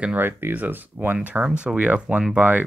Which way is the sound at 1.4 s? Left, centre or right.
Right.